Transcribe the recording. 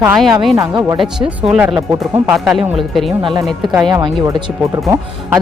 காயாவே நாங்கள் உடச்சி சோலாரில் போட்டிருக்கோம். பார்த்தாலே உங்களுக்கு தெரியும், நல்லா நெத்துக்காயாக வாங்கி உடச்சி போட்டிருக்கோம். அது.